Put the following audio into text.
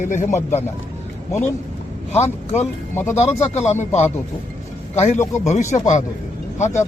हे मतदान आहे. म्हणून हा कल, मतदाराचा कल आम्ही पाहत होतो. काही लोक भविष्य पाहत होते. हा त्यात.